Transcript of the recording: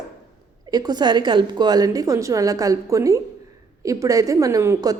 ఎక్కువసారి కలుపుకోవాలండి. కొంచెం అలా కలుపుకొని ఇప్పుడైతే మనం కొత్త